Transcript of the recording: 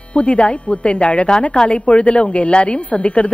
புதிதாய் பூத்த இந்த அழகான காலை பொழுதுல உங்க எல்லாரையும் சந்திக்கிறது.